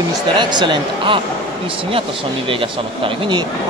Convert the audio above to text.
Mr. Excellent ha insegnato a Sonny Vegas a lottare, quindi.